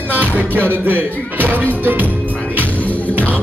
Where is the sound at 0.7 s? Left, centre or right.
Right.